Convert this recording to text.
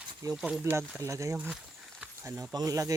Yung pang vlog talaga, yung ano, panglagay.